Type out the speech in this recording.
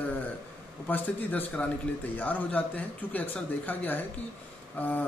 उपस्थिति दर्ज कराने के लिए तैयार हो जाते हैं। क्योंकि अक्सर देखा गया है कि